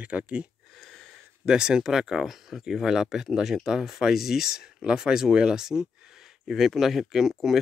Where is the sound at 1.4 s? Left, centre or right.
Centre.